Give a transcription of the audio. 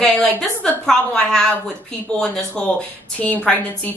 Okay, like this is the problem I have with people in this whole teen pregnancy.